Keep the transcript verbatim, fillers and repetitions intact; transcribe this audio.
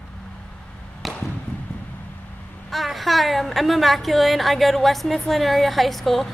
Uh, hi, I'm Emma Maculan. I go to West Mifflin Area High School.